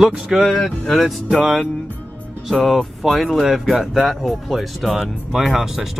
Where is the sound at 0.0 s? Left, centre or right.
Centre.